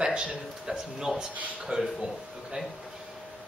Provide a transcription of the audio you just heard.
Infection that's not coliform, okay?